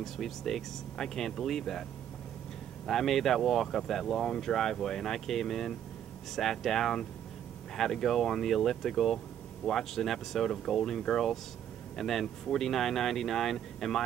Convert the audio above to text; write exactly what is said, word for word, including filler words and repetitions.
Sweepstakes. I can't believe that. I made that walk up that long driveway, and I came in, sat down, had to go on the elliptical, watched an episode of Golden Girls, and then forty-nine ninety-nine, and my